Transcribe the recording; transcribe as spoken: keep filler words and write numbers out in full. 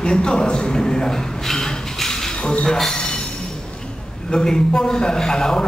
Y en todas en general. O sea, lo que importa a la hora